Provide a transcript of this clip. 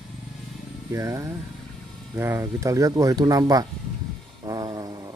Ya. Nah, kita lihat, wah itu nampak.